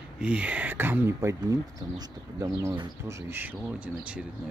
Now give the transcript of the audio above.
И камни под ним, потому что подо мной тоже еще один очередной.